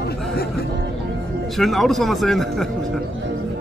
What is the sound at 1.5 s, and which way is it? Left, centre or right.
Speech, centre.